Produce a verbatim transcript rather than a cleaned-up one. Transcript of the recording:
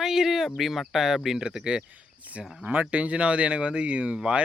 மயிறு அப்படி மட்டை அப்படின்றதுக்கு. செம்ம டென்ஷன் ஆகுது எனக்கு வந்து. வாய்.